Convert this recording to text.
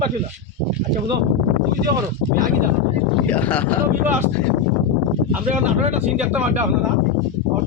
আচ্ছা, হুনো, তুমি যে করো, তুমি আগে যাও। হ্যালো ভিউয়ার্স, আমরা নাটক একটা সিন দেখতাম আড্ডা আপনারা।